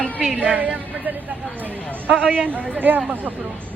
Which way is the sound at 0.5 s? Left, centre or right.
Right.